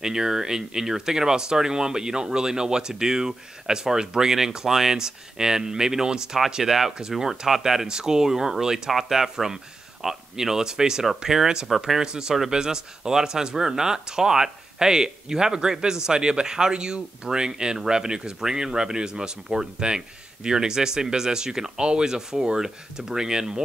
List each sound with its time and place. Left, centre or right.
0.0 s speech: centre
6.6 s speech: centre